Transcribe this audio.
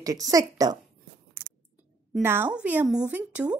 Sector. Now we are moving to